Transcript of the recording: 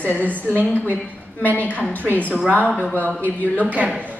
It's linked with many countries around the world. If you look at